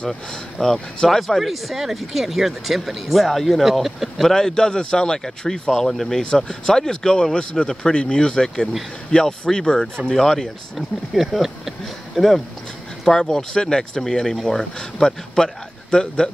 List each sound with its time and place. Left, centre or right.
0.6 s speech: centre
1.2 s speech: centre
4.3 s speech: centre
6.2 s a man's voice: centre
11.1 s speech: centre; by 14.0 s left
14.4 s a man's voice: centre